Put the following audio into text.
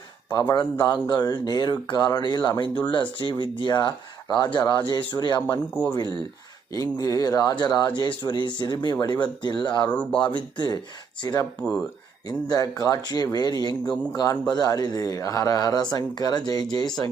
பவழந்தாங்கல் நேரு காலனியில் அமைந்துள்ள ஸ்ரீ வித்யா ராஜராஜேஸ்வரி அம்மன் கோவில். இங்கு ராஜராஜேஸ்வரி சிறுமி வடிவத்தில் அருள் பாவித்து சிறப்பு. இந்த காட்சியை வேறு எங்கும் காண்பது அரிது. ஹர ஹர சங்கர ஜெய் ஜெய்.